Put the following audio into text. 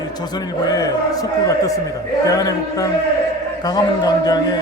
조선일보의 속보가 떴습니다. 대한애국당 광화문 광장에.